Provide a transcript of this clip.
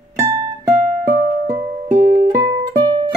(no speech)